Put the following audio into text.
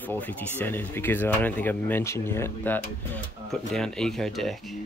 450 centers because I don't think I've mentioned yet that putting down Ecodek